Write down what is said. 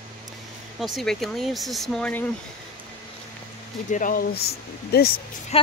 Mostly raking leaves this morning. We did all this.